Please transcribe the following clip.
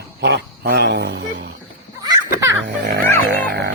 Ha ha.